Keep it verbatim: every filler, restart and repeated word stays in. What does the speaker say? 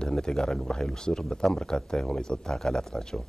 ደህንነት የጋራ ግብረ ኃይሉ ስር በጣም በርካታ የሆኑ የጸጥታ አካላት ናቸው።